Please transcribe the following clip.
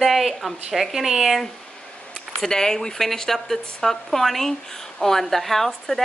Today I'm checking in. Today we finished up the tuckpointing on the house today.